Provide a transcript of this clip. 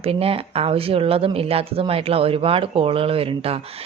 പിന്നെ ആവശ്യമുള്ളതും ഇല്ലാത്തതുമായിട്ടുള്ള ഒരുപാട് കോളുകൾ വരും കേട്ടോ.